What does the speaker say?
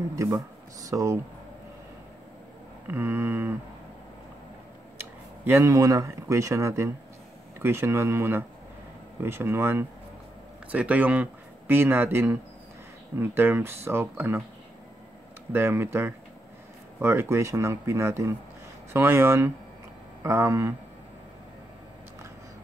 Diba? So, yan muna, equation natin. Equation 1 muna. Equation 1. So, ito yung P natin in terms of diameter or equation ng P natin. So, ngayon,